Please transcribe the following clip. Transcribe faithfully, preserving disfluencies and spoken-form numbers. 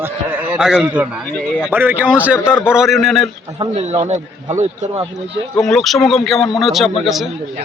আগামীতে। বাড়ি ভাই, কেমন হচ্ছে ইফতার বড়হর ইউনিয়নের? আলহামদুলিল্লাহ, অনেক ভালো ইফতার মাহফিল হয়েছে। এবং লোক সমাগম কেমন মনে হচ্ছে আপনার কাছে? আলহামদুলিল্লাহ।